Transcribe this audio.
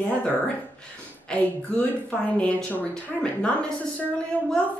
Together a good financial retirement, not necessarily a wealthy.